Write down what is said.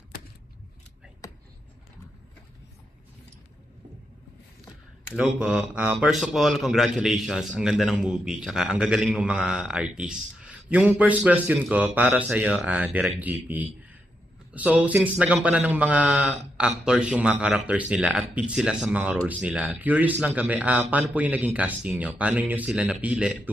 Hello po. First of all, congratulations. Ang ganda ng movie, tsaka ang gagaling ng mga artists. Yung first question ko para sa iyo, Direk JP. So, since nagampanan ng mga actors yung mga characters nila at fit sila sa mga roles nila, curious lang kami, paano po yung naging casting nyo? Paano nyo sila napili?